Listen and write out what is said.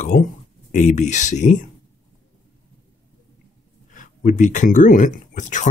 ABC would be congruent with